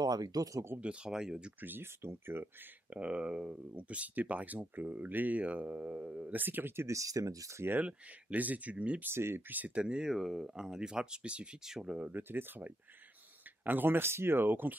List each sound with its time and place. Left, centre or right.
0.7 s speech: right
1.6 s speech: right
2.0 s speech: right
2.9 s speech: right
3.5 s speech: right
6.2 s speech: right
6.9 s speech: right
7.8 s speech: right
9.0 s speech: right
9.8 s speech: centre
10.0 s speech: centre
12.1 s speech: right